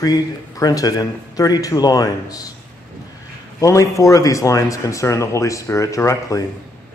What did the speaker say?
printed in 32 lines. Only four of these lines concern the Holy Spirit directly.